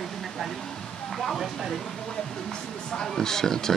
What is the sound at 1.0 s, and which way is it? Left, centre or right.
Speech, centre.